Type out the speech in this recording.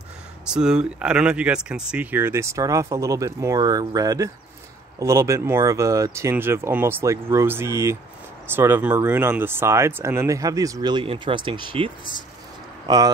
So I don't know if you guys can see here, they start off a little bit more red, a little bit more of a tinge of almost like rosy sort of maroon on the sides, and then they have these really interesting sheaths.